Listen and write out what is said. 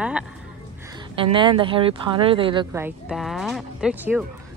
And then the Harry Potter, they look like that. They're cute.